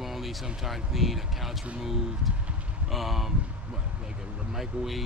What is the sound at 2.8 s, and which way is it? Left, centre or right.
Speech, centre.